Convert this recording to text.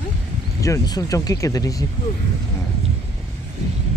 숨 좀 깊게 들이쉬고.